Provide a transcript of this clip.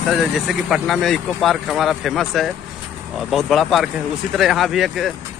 जैसे कि पटना में इको पार्क हमारा फेमस है और बहुत बड़ा पार्क है, उसी तरह यहाँ भी एक।